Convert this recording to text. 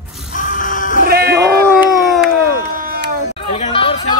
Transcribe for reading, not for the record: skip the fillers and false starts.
¡No! El ganador se va.